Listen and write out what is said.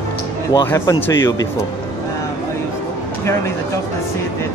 What happened to you before? Apparently the doctor said that.